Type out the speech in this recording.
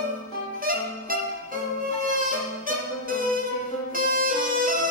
(no speech)